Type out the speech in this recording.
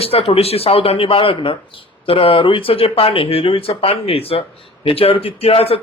थोडीशी सावधानी बाळगणं. तर रुईचं जे पान आहे, हे रुईचं पान घ्यायचं, ह्याच्यावरती तिळाचं.